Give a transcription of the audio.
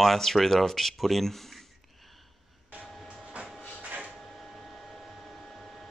Wire through that I've just put in.